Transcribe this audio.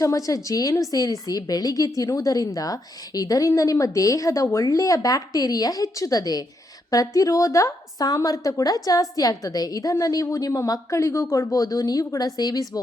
ಚಮಚ ಜೇನು ಸೇರಿಸಿ ಬೆಳಿಗ್ಗೆ ತಿನ್ನುವುದರಿಂದ ಇದರಿಂದ ನಿಮ್ಮ ದೇಹದ ಒಳ್ಳೆಯ ಬ್ಯಾಕ್ಟೀರಿಯಾ ಹೆಚ್ಚುತ್ತದೆ, ಪ್ರತಿರೋಧ ಸಾಮರ್ಥ್ಯ ಕೂಡ ಜಾಸ್ತಿ ಆಗ್ತದೆ. ಇದನ್ನು ನೀವು ನಿಮ್ಮ ಮಕ್ಕಳಿಗೂ ಕೊಡ್ಬೋದು, ನೀವು ಕೂಡ ಸೇವಿಸ್ಬೋದು.